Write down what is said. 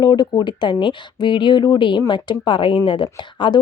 കൂടി തന്നെ വീഡിയോയിലൂടെയും മറ്റും പറയുന്നത്.